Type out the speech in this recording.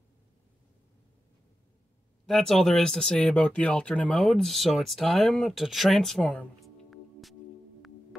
That's all there is to say about the alternate modes, so it's time to transform.